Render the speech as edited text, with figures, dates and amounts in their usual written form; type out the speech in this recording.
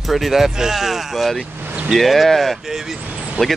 Pretty that fish is, buddy. Yeah. Baby. Look at